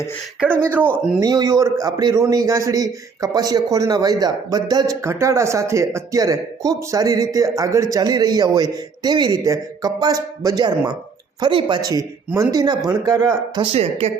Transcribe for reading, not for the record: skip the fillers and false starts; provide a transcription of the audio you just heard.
ખેડૂત મિત્રો, ન્યૂયોર્ક, આપણી રૂની ગાંસડી, કપાસિયા ખોળના વાયદા બધા જ ઘટાડા સાથે અત્યારે ખૂબ સારી રીતે આગળ ચાલી રહ્યા હોય તેવી રીતે કપાસ બજારમાં ફરી પાછી મંદીના ભણકારા થશે કે?